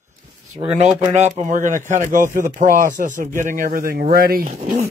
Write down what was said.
So we're going to open it up and we're going to kind of go through the process of getting everything ready.